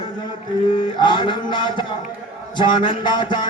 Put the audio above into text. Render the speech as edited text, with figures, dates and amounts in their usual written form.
आनंदाचा स्वानंदाचा.